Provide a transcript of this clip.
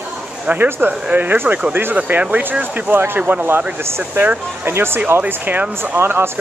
Now here's really cool. These are the fan bleachers. People actually won a lottery to sit there, and you'll see all these cams on Oscar.